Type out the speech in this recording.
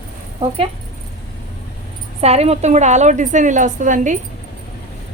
Okay, sari మొత్తం కూడా all over design ఇలా వస్తుందండి.